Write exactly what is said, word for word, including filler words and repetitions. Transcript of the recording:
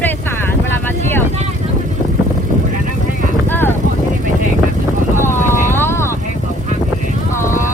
โดยสารเวลามาเที่ยว เออ อ๋อ อ๋อ